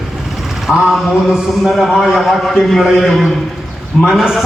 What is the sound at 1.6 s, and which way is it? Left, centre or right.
A man's voice, centre.